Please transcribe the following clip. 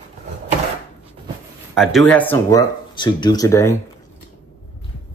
I do have some work to do today.